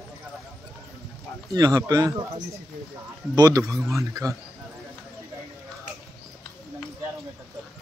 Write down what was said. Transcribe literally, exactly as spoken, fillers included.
यहाँ पे बुद्ध भगवान का।